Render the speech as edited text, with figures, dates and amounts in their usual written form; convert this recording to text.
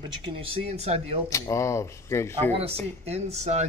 But can you see inside the opening? Oh, can you see I want to see inside.